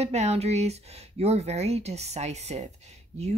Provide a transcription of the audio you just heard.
Boundaries. You're very decisive. You